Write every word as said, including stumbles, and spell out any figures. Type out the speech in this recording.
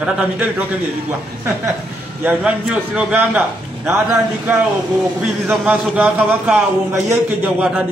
Nga tatamidde ebitooke bye bigwa. Yanywa nnyo Siroganga n'atandika okubiibiza mu maaso ga Kabaka awo nga yeekejja bw'atandika.